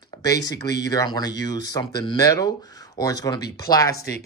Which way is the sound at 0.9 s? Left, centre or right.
Centre.